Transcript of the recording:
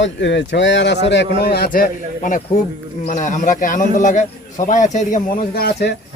ছয় আর আসরে এখনো আছে, মানে খুব মানে আমরাকে আনন্দ লাগে। সবাই আছে, এদিকে মনোজ দা আছে।